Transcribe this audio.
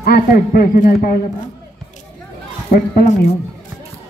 Ah, third personal foul na ba? First pa lang yun.